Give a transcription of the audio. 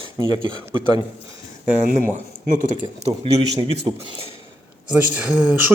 Ніяких питань нема. Ну, то таке, то ліричний відступ. Значить, що